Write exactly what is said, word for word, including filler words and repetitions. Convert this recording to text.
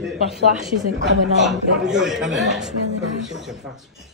My flash isn't coming on, but it's really nice.